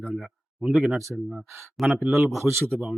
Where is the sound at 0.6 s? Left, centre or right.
Centre.